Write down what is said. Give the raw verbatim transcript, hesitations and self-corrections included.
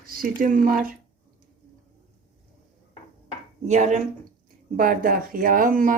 Sütüm var. Yarım bardak yağım var.